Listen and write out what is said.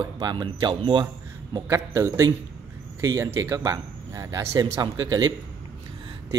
Và mình chọn mua một cách tự tin khi anh chị các bạn đã xem xong cái clip. Thì.